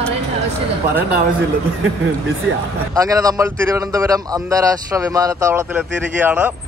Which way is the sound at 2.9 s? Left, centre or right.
Centre.